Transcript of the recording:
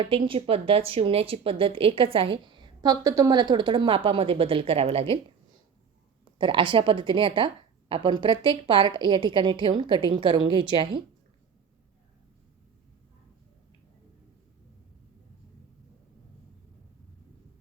कटिंगची पद्धत, शिवण्याची पद्धत एकच आहे, फक्त तुम्हाला थोडं थोडं मापामध्ये बदल करावा लागेल. तर अशा पद्धतीने आता आपण प्रत्येक पार्ट या ठिकाणी ठेवून कटिंग करून घ्यायची आहे.